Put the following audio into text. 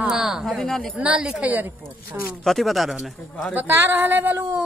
ना लिखे रिपोर्ट। कथी बता रहल है? बता रहल है बोलू।